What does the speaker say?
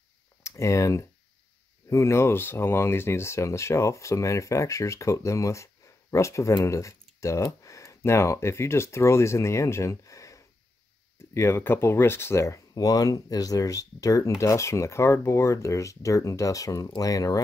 And who knows how long these need to stay on the shelf, so manufacturers coat them with rust preventative. Duh. Now, if you just throw these in the engine, you have a couple risks there. One is there's dirt and dust from the cardboard, there's dirt and dust from laying around.